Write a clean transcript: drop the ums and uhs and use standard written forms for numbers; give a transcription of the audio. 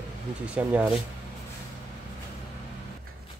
Anh chị xem nhà đi.